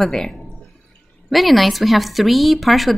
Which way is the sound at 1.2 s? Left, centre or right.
Centre.